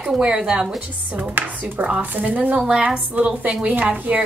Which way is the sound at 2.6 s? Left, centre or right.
Right.